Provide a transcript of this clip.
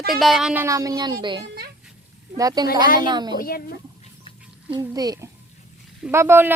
Dati daan na namin yan, be. Dati daan na namin. Po yan, ma. Hindi. Babaw lang.